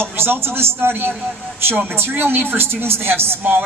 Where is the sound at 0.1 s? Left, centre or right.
Right.